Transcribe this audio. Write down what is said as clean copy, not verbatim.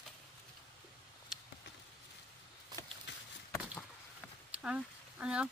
Ăn, ăn không?